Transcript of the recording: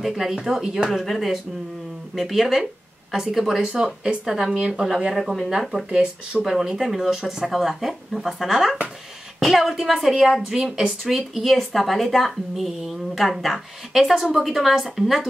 Clarito, y yo los verdes me pierden. Así que por eso esta también os la voy a recomendar porque es súper bonita y menudos swatches acabo de hacer, no pasa nada. Y la última sería Dream Street y esta paleta me encanta. Esta es un poquito más natural.